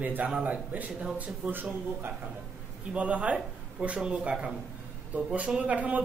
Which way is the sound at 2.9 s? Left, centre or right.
Right.